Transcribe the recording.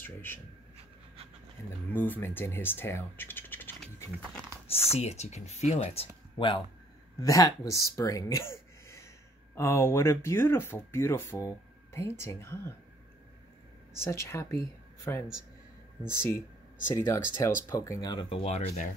And the movement in his tail. You can see it, you can feel it. Well, that was spring. Oh, what a beautiful, beautiful painting, huh? Such happy friends. And see City Dog's tail's poking out of the water there.